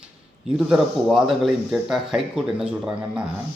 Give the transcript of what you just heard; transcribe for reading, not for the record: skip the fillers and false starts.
இருதரப்பு வாதங்களையும் கேட்டால் ஹைகோர்ட் என்ன சொல்கிறாங்கன்னா,